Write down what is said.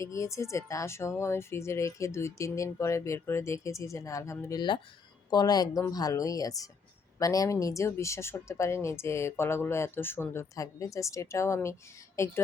গিয়েছে যে তা সহ আমি ফ্রিজে রেখে 2-3 দিন পরে বের করে দেখেছি যে না, আলহামদুলিল্লাহ কলা একদম ভালোই আছে। মানে আমি নিজেও বিশ্বাস করতে পারিনি যে কলাগুলো এত সুন্দর থাকবে। জাস্ট এটাও আমি একটু।